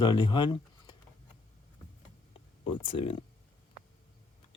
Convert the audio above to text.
Далі гальм. Оце він.